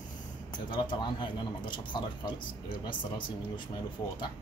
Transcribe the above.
يترتب عنها ان أنا ما أقدرش اتحرك خالص غير بس راسي يمين وشمال وفوق وتحت.